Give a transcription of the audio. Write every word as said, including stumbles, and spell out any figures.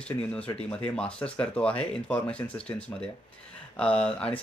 युनिव्हर्सिटीमध्ये masters करतो आहे information सिस्टम्समध्ये आणि.